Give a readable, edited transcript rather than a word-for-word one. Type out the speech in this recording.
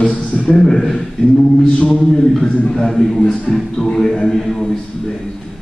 A settembre e non mi sogno di presentarmi come scrittore ai miei nuovi studenti.